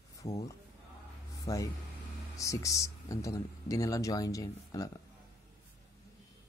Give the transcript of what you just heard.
4 5 6 ఎంతగాని దీన్ని ఇలా జాయిన్ చేయండి అలాగా.